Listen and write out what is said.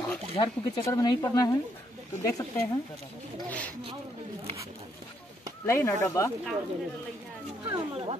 झाड़ फूक के चक्कर में नहीं पड़ना है। तो देख सकते हैं, लाइए ना डब्बा।